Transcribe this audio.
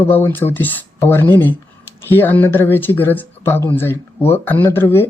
5234 फवारणीने ही अन्नद्रव्याची गरज भागून जाईल व अन्नद्रव्ये.